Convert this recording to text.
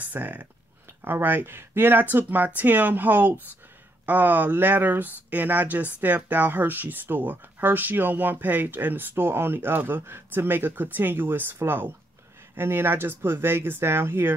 Side. All right. Then I took my Tim Holtz letters and I just stamped out Hershey store. Hershey on one page and the store on the other to make a continuous flow. And then I just put Vegas down here.